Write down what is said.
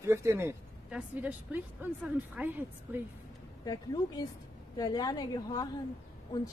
Dürft ihr nicht. Das widerspricht unserem Freiheitsbrief. Wer klug ist, der lerne gehorchen und